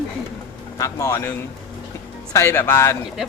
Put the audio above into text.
หักหม้อหนึ่งใส่แบบว่า